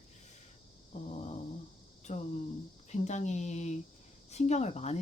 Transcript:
좀 굉장히 신경을 많이